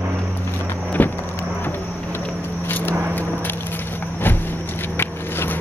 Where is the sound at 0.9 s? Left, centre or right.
Left.